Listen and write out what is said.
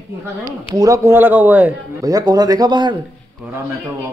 पूरा कोहरा लगा हुआ है। भैया कोहरा देखा बाहर? कोहरा मैं तो।